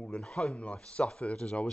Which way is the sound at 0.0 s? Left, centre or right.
Centre.